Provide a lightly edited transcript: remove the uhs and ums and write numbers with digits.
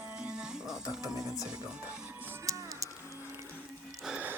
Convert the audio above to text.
No tak to mniej więcej wygląda.